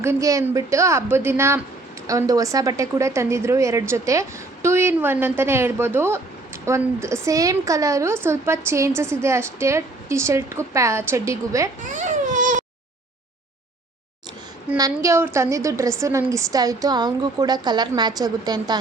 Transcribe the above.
ಮಗನಿಗೆ ಅಂದ್ಬಿಟ್ಟು ಹಬ್ಬದ ದಿನ ಒಂದು ಹೊಸ ಬಟ್ಟೆ ಕೂಡ ತಂದಿದ್ದರು, ಎರಡು ಜೊತೆ, 2 in 1 ಅಂತಲೇ ಹೇಳ್ಬೋದು. ಒಂದು ಸೇಮ್ ಕಲರು, ಸ್ವಲ್ಪ ಚೇಂಜಸ್ ಇದೆ ಅಷ್ಟೇ, ಟಿ ಶರ್ಟ್ಗೂ ಚಡ್ಡಿಗೂ. ನನಗೆ ಅವ್ರು ತಂದಿದ್ದು ಡ್ರೆಸ್ಸು ನನಗೆ ಇಷ್ಟ ಆಯಿತು, ಅವನಿಗೂ ಕೂಡ ಕಲರ್ ಮ್ಯಾಚ್ ಆಗುತ್ತೆ ಅಂತ.